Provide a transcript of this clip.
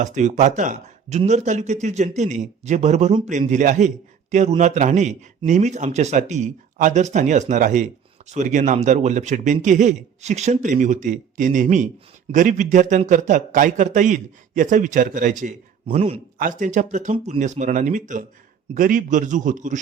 वास्तविक पाहता जुन्नर तालुक्यातील जनतेने जे भरभरून प्रेम दिले आहे, त्या ऋणात राहणे नेहमीच आमच्यासाठी आदरस्थानी असणार आहे. स्वर्गीय नामदार वल्लभशेठ बेनके हे शिक्षणप्रेमी होते. ते नेहमी गरीब विद्यार्थ्यांकरता काय करता येईल याचा विचार करायचे. म्हणून आज त्यांच्या प्रथम पुण्यस्मरणानिमित्त गरीब गरजू होतकरू.